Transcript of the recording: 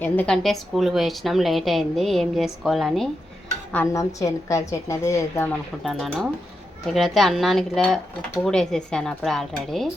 ఎందుకంటే స్కూల్కి పోయి వచ్చినాం, లేట్ అయింది. ఏం చేసుకోవాలని అన్నం శనక్కాయల చట్నీ అది చేద్దాం అనుకుంటున్నాను. ఇక్కడైతే అన్నానికి ఇలా ఉప్పు కూడా వేసేసాను అప్పుడు ఆల్రెడీ.